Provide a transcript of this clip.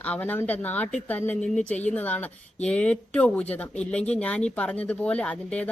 അവനവന്റെ നാട്ടിൽ തന്നെ നിന്ന് ചെയ്യുന്നതാണ് ഏറ്റവും ഉചിതം. ഇല്ലെങ്കിൽ ഞാൻ ഈ പറഞ്ഞതുപോലെ.